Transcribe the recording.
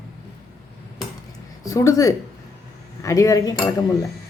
சுடுது, அடி வரைக்கும் கலக்க முடியல.